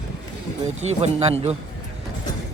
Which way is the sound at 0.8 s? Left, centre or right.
Right.